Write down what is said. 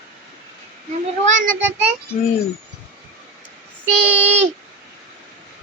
Number 1 na tate. Si.